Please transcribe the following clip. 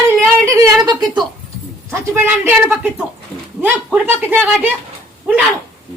లేదంటే నేను వెనపక్కిత్తు, చచ్చిపోయినా అంటే వెనపక్కిత్తు, నేను కుడి పక్కినా కాబట్టి ఉన్నాను.